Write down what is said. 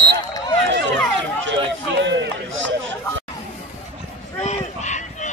42, Joey Flynn, reception.